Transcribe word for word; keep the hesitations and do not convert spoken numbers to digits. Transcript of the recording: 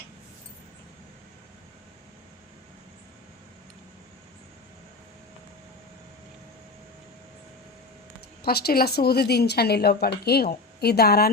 First ఇలా సూది దించండి లోపలికి. ఈ దారాన్ని.